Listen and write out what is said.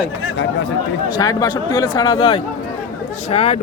60-62 হলে ছাড়া যায়। 60।